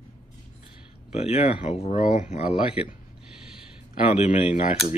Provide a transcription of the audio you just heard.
But yeah, overall, I like it. I don't do many knife reviews.